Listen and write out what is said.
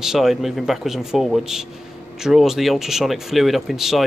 Side, moving backwards and forwards, draws the ultrasonic fluid up inside.